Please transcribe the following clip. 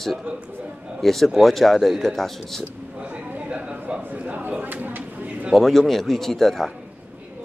也是国家的一个大损失。我们永远会记得他。